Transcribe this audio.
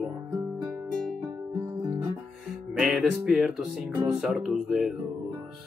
Me despierto sin rozar tus dedos.